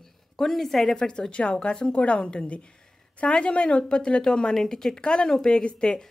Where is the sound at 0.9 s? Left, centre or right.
Left.